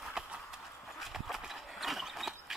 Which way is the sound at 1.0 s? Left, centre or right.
Centre.